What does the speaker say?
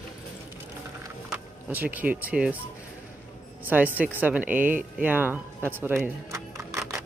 Those are cute too. Size 6, 7, 8. Yeah, that's what I.